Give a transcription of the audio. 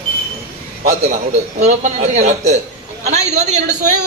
பார்த்துக்கலாம் விடு. ரொம்ப நன்றி. அடுத்து. ஆனா இது வந்து என்னோட சுய.